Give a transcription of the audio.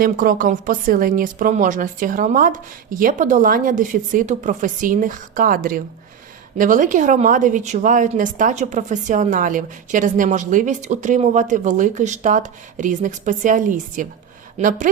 Кроком в посиленні спроможності громад є подолання дефіциту професійних кадрів. Невеликі громади відчувають нестачу професіоналів через неможливість утримувати великий штат різних спеціалістів. Наприклад,